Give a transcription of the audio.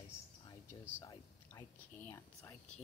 I can't.